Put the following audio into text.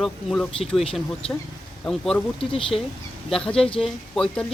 মূলক সিচুয়েশন হচ্ছে এবং পরবর্তীতে সে দেখা যায় যে 45।